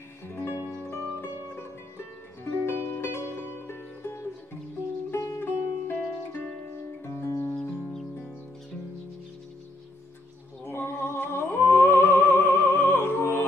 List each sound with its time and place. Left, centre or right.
0.3 s music: left
2.6 s music: left
5.1 s music: left
5.4 s music: left
7.1 s music: left
7.5 s music: centre
10.6 s music: left